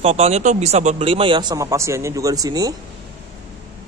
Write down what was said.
Totalnya tuh bisa buat berlima ya sama pasiennya juga di sini.